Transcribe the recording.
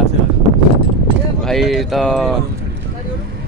ଭାଇ ତ।